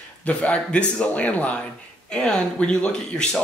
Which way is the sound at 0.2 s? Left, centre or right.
Centre.